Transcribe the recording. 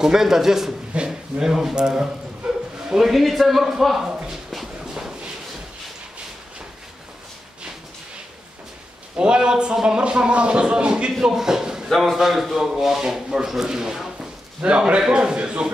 Komenda, gdje su? Nemam para. Koleginica je mrtva. Ova je osoba mrtva, moramo da zovemo hitnu. Samo staviš to ovako, baš recimo. Da, prekrio si je, super.